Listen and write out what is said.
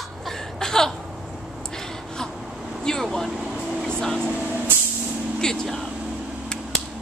Oh, you were wonderful. You're just awesome. Good job.